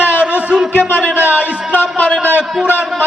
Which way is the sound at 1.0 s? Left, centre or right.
Right.